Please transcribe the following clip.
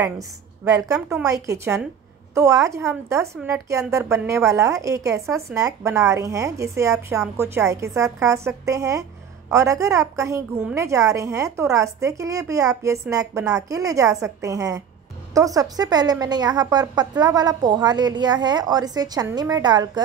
Friends, welcome to my kitchen. तो आज हम 10 मिनट के अंदर बनने वाला एक ऐसा स्नैक बना रहे हैं जिसे आप शाम को चाय के साथ खा सकते हैं और अगर आप कहीं घूमने जा रहे हैं तो रास्ते के लिए भी आप ये स्नैक बना के ले जा सकते हैं। तो सबसे पहले मैंने यहाँ पर पतला वाला पोहा ले लिया है और इसे छन्नी में डालकर।